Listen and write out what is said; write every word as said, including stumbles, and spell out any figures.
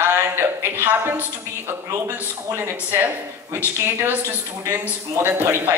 And it happens to be a global school in itself, which caters to students more than thirty-five.